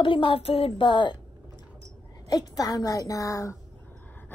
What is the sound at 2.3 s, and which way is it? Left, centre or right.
A woman's voice, left.